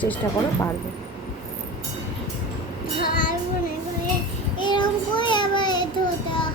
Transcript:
চেষ্টা করো, পারবে। পারবো না, এরকম করে আবার ধরতে।